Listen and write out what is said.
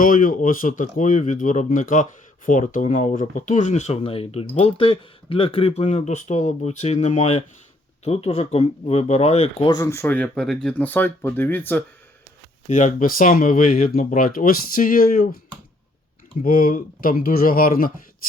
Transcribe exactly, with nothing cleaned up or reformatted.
Ось отакою від виробника Форта. Вона вже потужніша, в неї йдуть болти для кріплення до столу, бо в цій немає. Тут уже вибирає кожен, що є. Перейдіть на сайт, подивіться, якби саме вигідно брати ось цією, бо там дуже гарна.